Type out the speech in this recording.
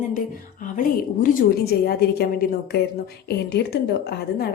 അവളെ ഒരു ജോലിയും ചെയ്യാതിരിക്കാൻ വേണ്ടി നോക്കായിരുന്നു. എന്റെ അടുത്തുണ്ടോ അത്.